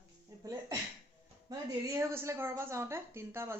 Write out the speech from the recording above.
এইফালে মানে দেৰিয়ে হৈ গৈছিলে ঘৰৰ পৰা যাওঁতে, 3টা বাজি।